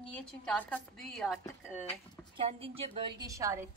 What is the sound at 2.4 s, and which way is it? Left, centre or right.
A woman's voice, right.